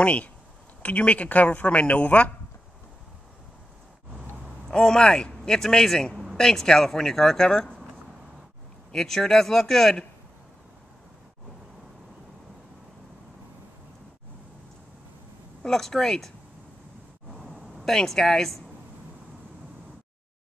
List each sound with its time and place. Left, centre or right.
0.0 s speech: left
4.6 s speech: centre
8.9 s speech: centre
15.6 s speech: centre
17.8 s speech: centre